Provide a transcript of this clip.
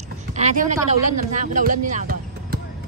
À thế hôm nay cái đầu lân làm sao? Cái đầu lân như nào rồi?